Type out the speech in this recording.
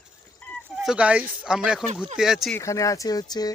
তো গাইস, আমরা এখন ঘুরতে যাচ্ছি। এখানে আছে হচ্ছে।